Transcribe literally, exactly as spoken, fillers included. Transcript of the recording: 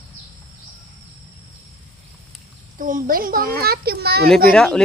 Tumben bom mati. Uli pira? Uli.